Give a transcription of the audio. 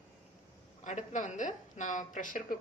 அடுப்பில் வந்து நான் ப்ரெஷர்